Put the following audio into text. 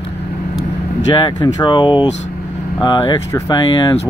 Jack controls, extra fans,